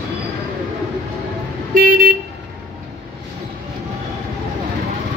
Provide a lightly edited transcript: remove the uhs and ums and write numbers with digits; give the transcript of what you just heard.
(no speech)